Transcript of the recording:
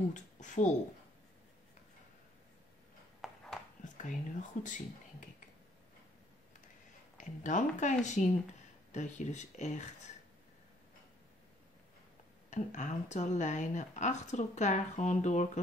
Goed vol. Dat kan je nu wel goed zien, denk ik. En dan kan je zien dat je dus echt een aantal lijnen achter elkaar gewoon door kan.